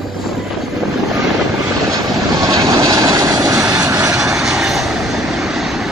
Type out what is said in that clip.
(no speech)